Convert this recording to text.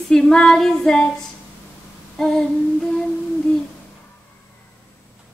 Si Malizet.